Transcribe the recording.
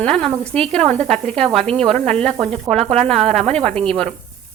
நமக்கு சீக்கிரம் வந்து கத்திரிக்காய் வதங்கி வரும். நல்லா கொஞ்சம் கொல கொலன்னு ஆகிற மாதிரி வதங்கி வரும்.